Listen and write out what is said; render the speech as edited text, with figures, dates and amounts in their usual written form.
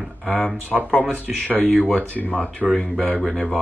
So I promised to show you what's in my touring bag whenever